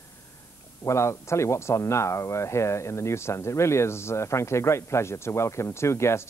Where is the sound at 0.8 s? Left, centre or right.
Left.